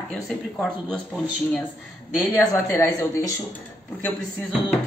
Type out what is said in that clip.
Eu sempre corto duas pontinhas dele e as laterais eu deixo porque eu preciso.